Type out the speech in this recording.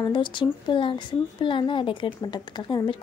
வந்து ஒரு சிம்பிளான டெக்கரேட் பண்ணுறதுக்காக இந்த மாதிரி.